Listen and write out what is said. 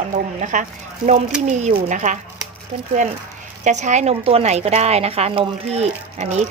นมนะคะ นมที่มีอยู่นะคะ เพื่อนๆจะใช้นมตัวไหนก็ได้นะคะ นมที่อันนี้